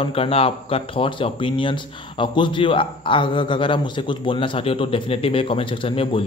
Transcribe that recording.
करना आपका thoughts, opinions और कुछ भी अगर आप मुझसे कुछ बोलना चाहते हो तो डेफिनेटली मेरे कमेंट सेक्शन में बोलिए।